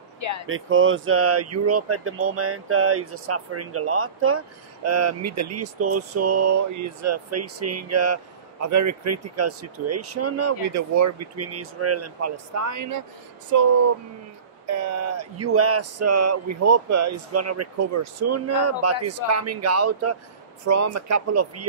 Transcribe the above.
Yes. Because Europe at the moment is suffering a lot. Middle East also is facing a very critical situation with the war between Israel and Palestine. So US, we hope, is going to recover soon, but is coming out from a couple of years.